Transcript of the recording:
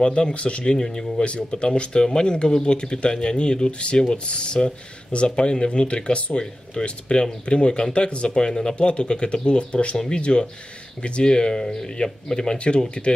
Проводам, к сожалению, не вывозил, потому что маннинговые блоки питания, они идут все вот с запаянной внутрь косой, то есть прям прямой контакт, запаянный на плату, как это было в прошлом видео, где я ремонтировал